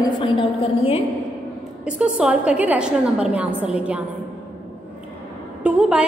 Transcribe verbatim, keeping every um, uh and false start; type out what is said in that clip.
Find out करनी है, इसको सॉल्व करके रैशनल नंबर में आंसर लेके आना है। Two by.